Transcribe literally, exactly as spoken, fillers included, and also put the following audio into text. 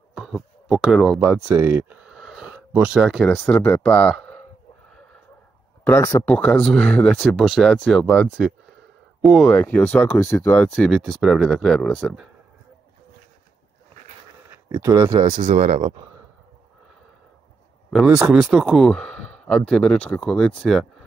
pokrenu Albance i Bošnjake na Srbe, pa praksa pokazuje da će Bošnjaci i Albanci uvek i u svakoj situaciji biti spremni da krenu na Srbe. I tu ne treba da se zavaravamo. Na Bliskom istoku antiamerička koalicija.